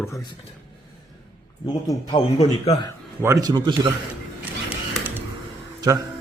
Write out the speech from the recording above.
하겠습니다. 요것도 다 온 거니까 와리치면 끝이라. 자.